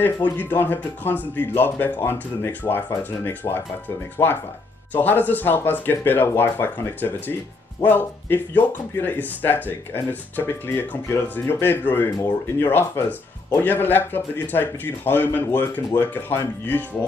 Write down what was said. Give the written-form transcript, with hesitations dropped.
Therefore, you don't have to constantly log back on to the next Wi-Fi, to the next Wi-Fi, to the next Wi-Fi. So how does this help us get better Wi-Fi connectivity? Well, if your computer is static, and it's typically a computer that's in your bedroom or in your office, or you have a laptop that you take between home and work and work at home,